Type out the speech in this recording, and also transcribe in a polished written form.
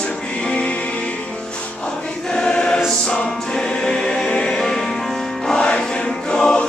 To be. I'll be there someday. I can go.